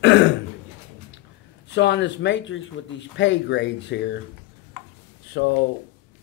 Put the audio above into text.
So on this matrix with these pay grades here, so